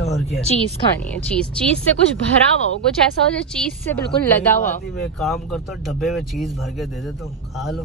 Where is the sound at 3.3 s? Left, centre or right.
Centre.